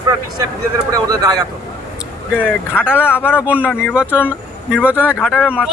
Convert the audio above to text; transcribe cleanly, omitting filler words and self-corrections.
উপরে ওদের রাগ এত। ঘাটালে আবারও বন্যা, নির্বাচনে ঘাটালে।